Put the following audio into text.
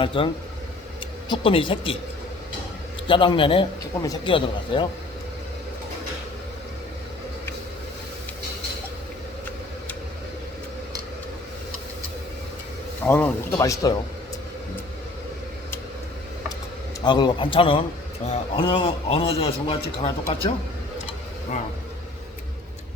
하여튼 쭈꾸미 새끼, 짜장면에 쭈꾸미 새끼가 들어갔어요. 아, 이것도 맛있어요. 아, 그리고 반찬은 어느 저 중간집 가나 똑같죠?